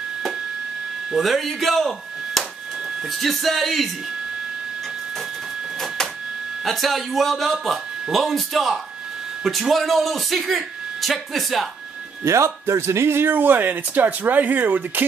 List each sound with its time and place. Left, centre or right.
1.1 s speech: centre
6.6 s speech: centre
12.3 s speech: right